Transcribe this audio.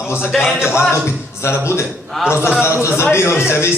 Музиканти гарно. Зараз буде. Просто зараз забігався весь.